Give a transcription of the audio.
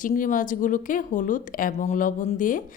চিংড়ি মাছগুলোকে হলুদ এবং লবণ দিয়ে